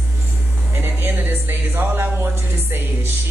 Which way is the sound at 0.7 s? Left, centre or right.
Right.